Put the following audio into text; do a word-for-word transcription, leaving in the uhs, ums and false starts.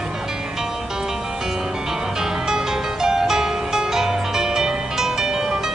(no speech)